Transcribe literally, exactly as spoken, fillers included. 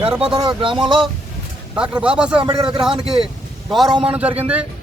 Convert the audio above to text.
ఎర్రపోతవరం గ్రామంలో డాక్టర్ బాబాసాహెబ్ అంబేద్కర్ విగ్రహానికి గౌరవమానం జరిగింది.